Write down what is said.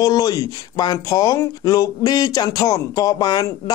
លុយបានផង លោកឌីចន្ទថនក៏បាន។